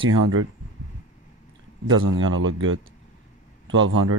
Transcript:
1500 doesn't gonna look good. 1200.